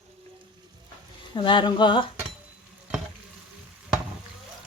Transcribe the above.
பாருங்கோ.